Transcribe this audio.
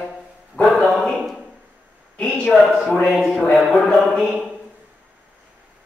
Good company. Teach your students to have good company.